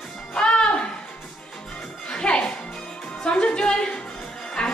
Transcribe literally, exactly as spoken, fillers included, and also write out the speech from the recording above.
Oh, okay. So I'm just doing